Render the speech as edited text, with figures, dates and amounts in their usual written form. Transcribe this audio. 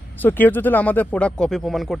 so কেউ যদি আমাদের প্রোডাক্ট কপি প্রমাণ করতে